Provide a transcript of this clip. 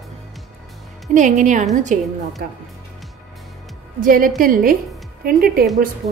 ഇനി എങ്ങനെയാണെന്ന് ചെയ്യുന്നത് നോക്കാം. ജെലറ്റിനിൽ 2 ടേബിൾ സ്പൂൺ.